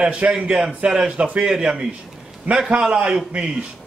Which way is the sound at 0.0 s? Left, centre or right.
Right.